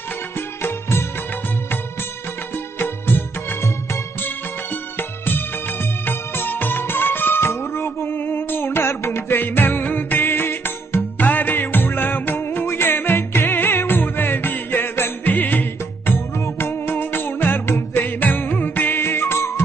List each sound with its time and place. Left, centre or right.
0.3 s music: left
2.7 s music: left